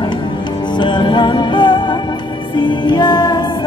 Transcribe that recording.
常還不是一。